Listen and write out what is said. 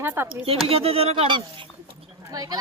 ते बी घेते जरा काढून.